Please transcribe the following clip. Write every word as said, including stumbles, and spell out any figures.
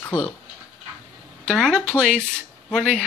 Clue. They're at a place where they